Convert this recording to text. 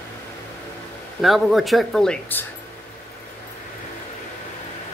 Now we're going to check for leaks.